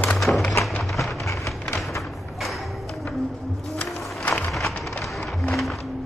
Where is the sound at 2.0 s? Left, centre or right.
Centre.